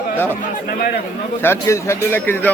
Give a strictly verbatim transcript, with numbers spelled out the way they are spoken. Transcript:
দাও। ষাট কেজি, ষাট এক কেজি দাও।